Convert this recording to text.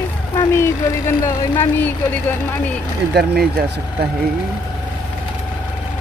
मामी गोलैगोनलै, मामी गोलैगोन मामी। इधर नहीं जा सकता है।